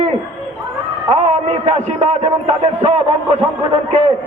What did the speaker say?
আওয়ামী ফ্যাসিবাদ এবং তাদের সব অঙ্গ সংগঠনকে।